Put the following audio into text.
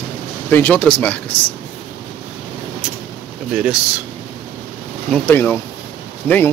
Tem de outras marcas. Eu mereço. Não tem não. Nenhum.